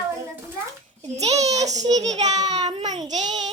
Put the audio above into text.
जय श्रीराम म्हणजे.